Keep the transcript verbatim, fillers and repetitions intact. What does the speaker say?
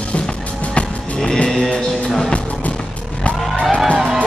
Yeah, Chicago, come on.